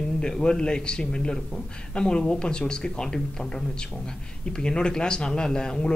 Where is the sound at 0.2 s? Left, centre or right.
Centre.